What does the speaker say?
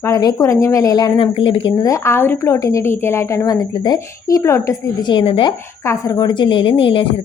വളരെ കുറഞ്ഞ വിലയിലാണ് നമുക്ക് ലഭിക്കുന്നത്. ആ ഒരു പ്ലോട്ടിന്റെ ഡീറ്റെയിൽ ആയിട്ടാണ് വന്നിട്ടുള്ളത്. ഈ പ്ലോട്ട് സ്ഥിതി ചെയ്യുന്നത് കാസർഗോഡ് ജില്ലയിലെ നീലേശ്വരത്ത്.